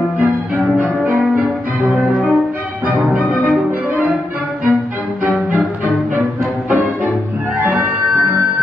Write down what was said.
(no speech)